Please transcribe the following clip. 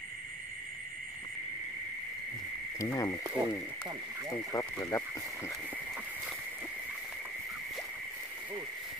ถ้าน้ำมันขึ้น ต้องปรับระดับ